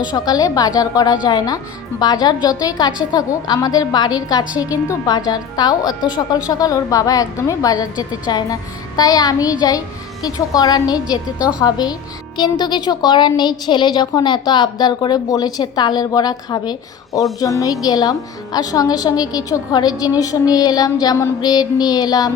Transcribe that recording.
সকালে বাজার করা যায় না। বাজার যতই কাছে থাকুক, আমাদের বাড়ির কাছেই কিন্তু বাজার, তাও অত সকাল সকাল ওর বাবা একদমই বাজার যেতে চায় না, তাই আমিই যাই। কিছু করার নেই, যেতে তো হবেই। কিন্তু কিছু করার নেই, ছেলে যখন এত আবদার করে বলেছে তালের বড়া খাবে, ওর জন্যই গেলাম। আর সঙ্গে সঙ্গে কিছু ঘরের জিনিসও নিয়ে এলাম, যেমন ব্রেড নিয়ে এলাম।